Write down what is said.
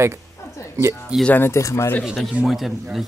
Kijk, je zei net tegen mij dat je moeite hebt, dat